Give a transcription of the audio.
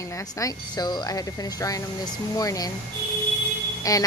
Last night, so I had to finish drying them this morning. And